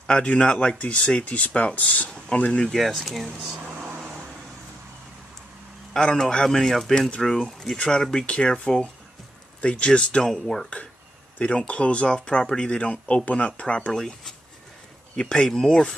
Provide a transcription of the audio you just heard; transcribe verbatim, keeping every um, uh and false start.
I do not like these safety spouts on the new gas cans. I don't know how many I've been through. You try to be careful. They just don't work. They don't close off properly. They don't open up properly. You pay more.